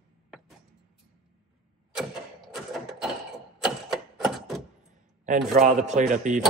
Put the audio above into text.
And draw the plate up evenly.